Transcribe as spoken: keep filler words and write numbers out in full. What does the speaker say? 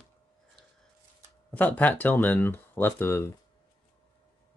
I thought Pat Tillman left the